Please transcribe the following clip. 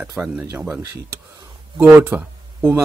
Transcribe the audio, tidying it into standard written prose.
Atifani njengoba ngishito, kodwa uma.